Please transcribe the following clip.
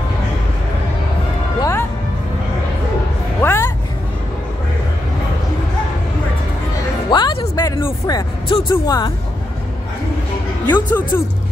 What? What? Well, I just made a new friend. 221. You 22.